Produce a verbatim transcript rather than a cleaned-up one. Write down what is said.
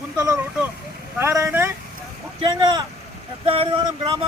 గుంతల రోడ్డు తయారైనాయి. ముఖ్యంగా పెద్ద హరివాణం గ్రామ.